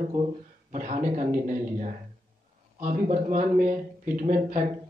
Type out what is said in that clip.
को बढ़ाने का निर्णय लिया है। अभी वर्तमान में फिटमेंट फैक्ट।